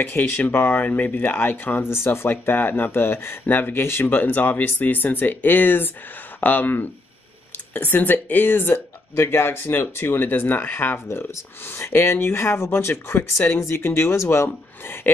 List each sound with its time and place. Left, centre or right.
0.0 s speech: left
1.3 s speech: left